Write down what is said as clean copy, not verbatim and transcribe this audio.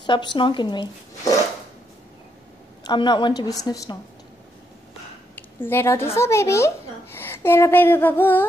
Stop snogging me. I'm not one to be sniff snogged. Little Diesel baby. Little baby babu.